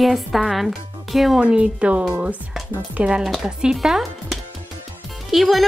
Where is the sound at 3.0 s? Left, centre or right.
Right.